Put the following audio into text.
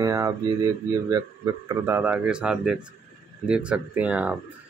आप ये देखिए विक्टर दादा के साथ देख सकते हैं आप।